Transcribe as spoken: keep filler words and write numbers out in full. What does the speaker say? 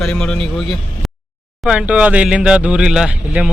ಖಾಲಿ ಮಾಡೋಣ ಈಗ ಹೋಗಿ. ಪಾಯಿಂಟು ಅದು ಇಲ್ಲಿಂದ ದೂರ ಇಲ್ಲ, ಇಲ್ಲೇ.